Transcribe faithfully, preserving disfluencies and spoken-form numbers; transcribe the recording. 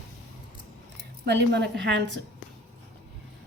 మళ్ళీ మనకు హ్యాండ్స్.